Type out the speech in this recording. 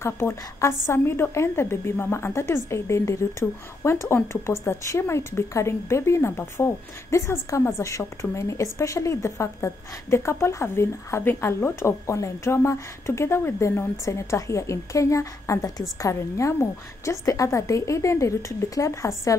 Couple as Samidoh and the baby mama, and that is Edday Nderitu, went on to post that she might be carrying baby number 4. This has come as a shock to many, especially the fact that the couple have been having a lot of online drama together with the known senator here in Kenya, and that is Karen Nyamu. Just the other day, Edday Nderitu declared herself